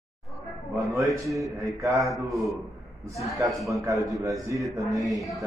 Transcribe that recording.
Boa noite, Ricardo, do Sindicato Bancário de Brasília, também da